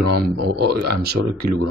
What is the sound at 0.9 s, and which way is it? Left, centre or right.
Speech, right.